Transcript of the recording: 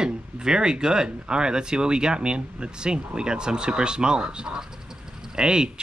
Very good. All right, let's see what we got, man. Let's see. We got some super smalls. Hey,